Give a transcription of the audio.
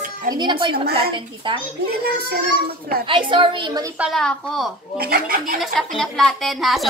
Hindi na po yung flatten, tita? Hindi na siya na mag-flatten. Ay, sorry. Mali pala ako. Hindi na siya pina-flatten, ha. So,